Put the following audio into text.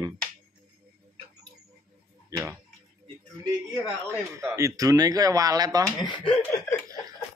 Ya. Idune iki ra lem to. Idune iki kaya walet to.